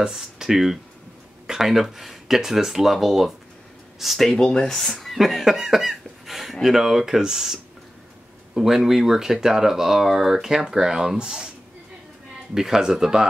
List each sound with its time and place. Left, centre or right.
0.1 s speech: centre
4.5 s speech: centre
4.7 s speech: centre
12.5 s speech: centre